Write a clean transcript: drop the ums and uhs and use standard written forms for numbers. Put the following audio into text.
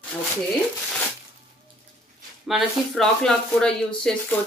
Okay, మనకి frock లాగా కూడా యూజ్ చేసుకోవచ్చు.